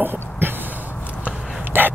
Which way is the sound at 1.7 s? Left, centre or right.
Right.